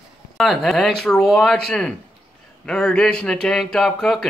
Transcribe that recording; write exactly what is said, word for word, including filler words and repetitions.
Thanks for watching another edition of Tank Top Cooking.